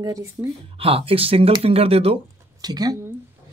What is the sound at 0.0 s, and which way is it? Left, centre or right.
Speech, centre.